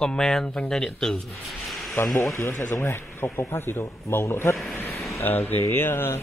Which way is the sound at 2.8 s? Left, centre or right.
Left.